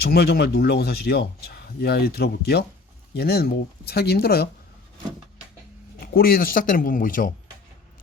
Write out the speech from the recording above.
정말 정말 놀라운 사실이요. 자, 이 아이 들어볼게요. 얘는 뭐 살기 힘들어요. 꼬리에서 시작되는 부분 보이죠?